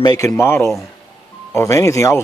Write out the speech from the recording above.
Make, and model of anything. I was